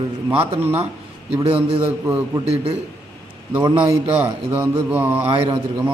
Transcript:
மாற்றணுன்னா இப்படி வந்து இதை கூட்டிகிட்டு இந்த 1 ஆகிட்டா இதை வந்து இப்போ 1000 வச்சுருக்கோமா.